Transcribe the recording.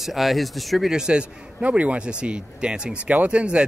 His distributor says, nobody wants to see dancing skeletons.